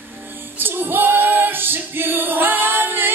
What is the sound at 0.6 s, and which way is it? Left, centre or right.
Female singing, right.